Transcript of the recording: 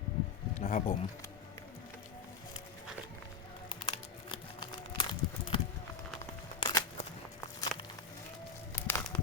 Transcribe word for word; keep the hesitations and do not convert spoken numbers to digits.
นะครับผม